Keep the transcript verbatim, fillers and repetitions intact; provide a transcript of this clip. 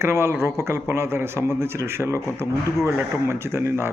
కార్యక్రమాల రూపకల్పన, దానికి సంబంధించిన విషయాల్లో కొంత ముందుకు వెళ్ళటం మంచిదని నా.